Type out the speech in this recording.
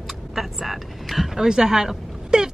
That's sad. I wish I had a